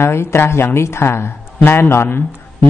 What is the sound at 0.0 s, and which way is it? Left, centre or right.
A man's voice, left.